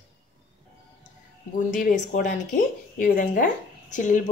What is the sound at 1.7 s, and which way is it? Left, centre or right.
Speech, left.